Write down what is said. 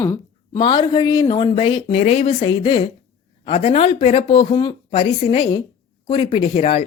மார்கழி நோன்பை நிறைவு செய்து அதனால் பெறப்போகும் பரிசினை குறிப்பிடுகிறாள்.